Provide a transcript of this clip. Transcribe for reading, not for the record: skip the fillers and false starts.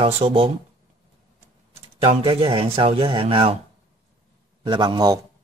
Câu số 4. Trong các giới hạn sau, giới hạn nào là bằng 1?